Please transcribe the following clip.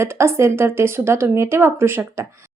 असेल तर ते सुद्धा तुम्ही येथे वापरू शकता.